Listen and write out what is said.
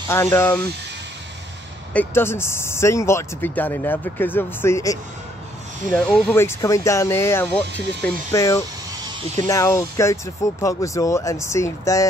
And it doesn't seem right to be down here now because obviously it, you know, all the weeks coming down here and watching it's been built. You can now go to the Thorpe Park Resort and see there.